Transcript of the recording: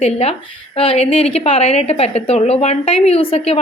എന്നേ എനിക്ക് പറയാനായിട്ട് പറ്റത്തുള്ളൂ. One time യൂസൊക്കെ.